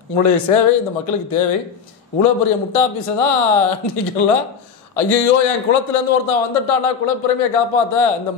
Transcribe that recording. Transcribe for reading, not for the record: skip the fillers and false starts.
உங்களுடைய சேவை இந்த மக்களுக்கு தேவை. இவ்வளோ பெரிய முட்டா பீஸை தான் நீங்கள்லாம் ஐயோ என் குலத்துலேருந்து ஒருத்தன் வந்துட்டான்டா குலப்பெருமையை காப்பாற்ற இந்த.